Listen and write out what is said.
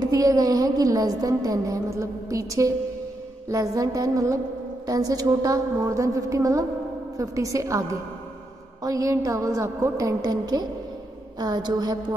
दिए गए हैं कि लेस देन 10 है, मतलब पीछे लेस देन 10 मतलब 10 से छोटा, मोर देन 50 मतलब 50 से आगे। और ये इंटरवल्स आपको 10 10 के जो है।